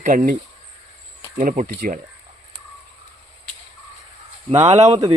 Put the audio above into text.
കണ്ണി ഇങ്ങനെ പൊട്ടിച്ച് കളയാം. നാലാമത്തെ.